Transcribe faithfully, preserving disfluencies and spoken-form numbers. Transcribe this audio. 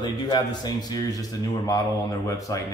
They do have the same series, just a newer model on their website.